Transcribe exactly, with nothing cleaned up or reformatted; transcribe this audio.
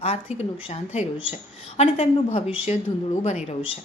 આર્થિક નુકસાન થઈ રહ્યું છે અને તેમનું ભવિષ્ય ધૂંધળું બની રહ્યું છે.